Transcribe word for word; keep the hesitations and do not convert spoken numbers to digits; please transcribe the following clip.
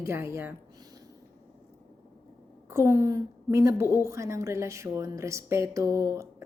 Ligaya. Kung may nabuo ka ng relasyon, respeto.